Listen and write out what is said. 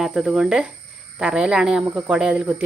കൊണ്ട് തറയിലാണെങ്കിൽ നമുക്ക് കുട അതിൽ കുത്തി.